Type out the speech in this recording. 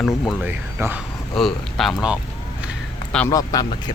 นู้นหมดเลยเนาะเออ ตามรอบ ตามรอบตามตะเข็บ